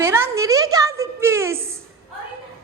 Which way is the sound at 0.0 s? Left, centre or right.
Centre.